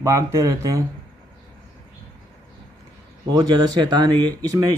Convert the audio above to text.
भागते रहते हैं, बहुत ज़्यादा शैतान है ये। इसमें।